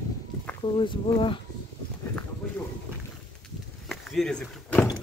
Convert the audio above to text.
Колись була. Двери закрывай.